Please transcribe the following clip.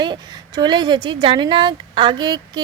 চলে এসেছি। জানি না আগে কে।